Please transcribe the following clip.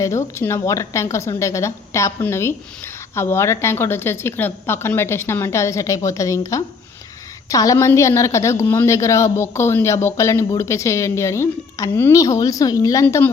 లేదు. చిన్న water tankers ఉంటాయి కదా, ట్యాప్ ఉన్నవి, ఆ వాటర్ ట్యాంకర్ వచ్చేసి ఇక్కడ పక్కన పెట్టేసినామంటే అదే సెట్ అయిపోతుంది. ఇంకా చాలామంది అన్నారు కదా గుమ్మం దగ్గర బొక్క ఉంది, ఆ బొక్కలన్నీ బూడిపేసేయండి అని. అన్ని హోల్స్ ఇల్లంతా.